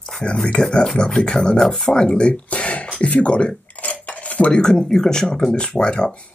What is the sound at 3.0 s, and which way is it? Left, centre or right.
Speech, left.